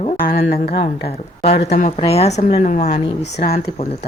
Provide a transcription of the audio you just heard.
ఆనందంగా ఉంటారు. వారు తమ ప్రయాసములను మాని విశ్రాంతి పొందుతారు.